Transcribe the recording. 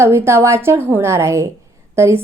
कविता वाचन होणार आहे. तरी.